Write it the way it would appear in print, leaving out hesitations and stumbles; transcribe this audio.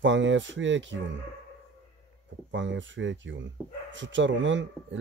북방의 수의 기운, 북방의 수의 기운. 숫자로는